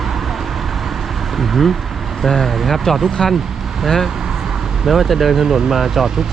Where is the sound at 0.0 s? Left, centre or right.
Centre.